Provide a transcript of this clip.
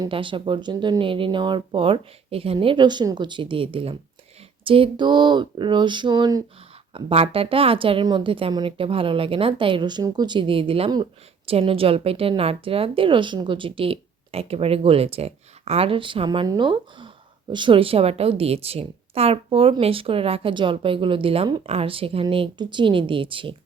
আসা পর্যন্ত নেড়ে নেওয়ার পর এখানে রসুন কুচি দিয়ে দিলাম। যেহেতু রসুন বাটাটা আচারের মধ্যে তেমন একটা ভালো লাগে না, তাই রসুন কুচি দিয়ে দিলাম, যেন জলপাইটা নাড়তে নাড়তে রসুন কুচিটি একেবারে গলে যায়। আর সামান্য সরিষা বাটাও দিয়েছি। তারপর মেশ করে রাখা জলপাইগুলো দিলাম, আর সেখানে একটু চিনি দিয়েছি।